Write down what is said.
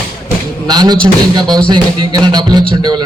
నాన్న వచ్చి ఉంటే ఇంకా బహుశా ఇంకా దీనికైనా డబ్బులు వచ్చి ఉండేవాళ్ళు.